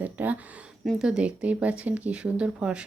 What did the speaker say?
তো দেখতেই পাচ্ছেন কি সুন্দর ফর্সা।